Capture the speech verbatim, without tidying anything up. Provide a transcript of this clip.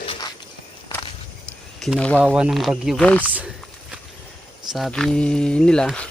Kinawawa ng bagyo, guys. Sabi nila.